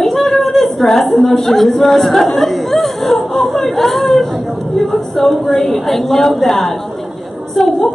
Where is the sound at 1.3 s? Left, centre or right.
Centre.